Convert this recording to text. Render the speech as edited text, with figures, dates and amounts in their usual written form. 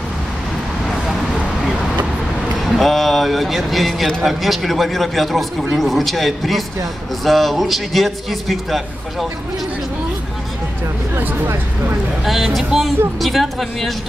Нет, нет, нет. Агнешка Любомира Петровская вручает приз за лучший детский спектакль. Пожалуйста, прочитай, что здесь написано. Диплом 9-го.